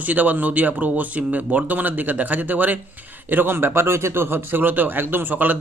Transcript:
মুর্শিদাবাদ, নদিয়া, পূর্ব পশ্চিম বর্ধমানের দিকে দেখা যেতে পারে, এরকম ব্যাপার রয়েছে। তো সেগুলো তো একদম সকালের।